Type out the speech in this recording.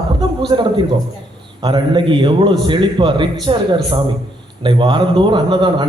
அப்படிதான் பூஜை நடத்திருக்கோம். ஆனால் இன்னைக்கு எவ்வளவு செழிப்பா ரிச்சா இருக்கார் சாமி. இன்னைக்கு வாரந்தோறும் அன்னதானம்.